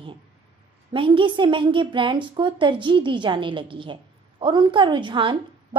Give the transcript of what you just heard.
हैं। महंगे से महंगे ब्रांड्स को तरजीह दी जाने लगी है और उनका रुझान।